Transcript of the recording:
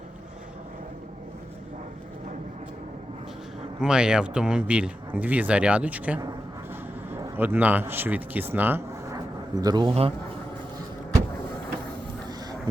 Має автомобіль дві зарядочки. Одна швидкісна, друга.